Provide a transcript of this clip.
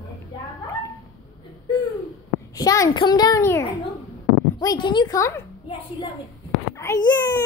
Sean, come down here. Wait, can you come? Yeah, she let me. Yay!